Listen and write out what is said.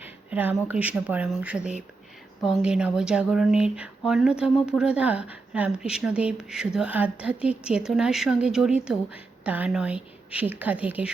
রামকৃষ্ণ পরমহংসদেব। বঙ্গে নবজাগরণের অন্যতম পুরোধা রামকৃষ্ণদেব শুধু আধ্যাত্মিক চেতনার সঙ্গে জড়িত তা নয়, শিক্ষা থেকে।